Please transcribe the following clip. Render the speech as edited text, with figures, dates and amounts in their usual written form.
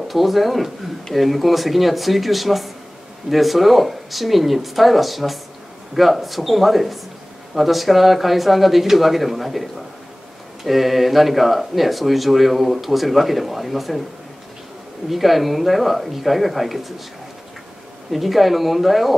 当然、向こうの責任は追及します。で、それを市民に伝えはしますが、そこまでです。私から解散ができるわけでもなければ、何かね、そういう条例を通せるわけでもありませんので、議会の問題は議会が解決するしかないと。で、議会の問題を。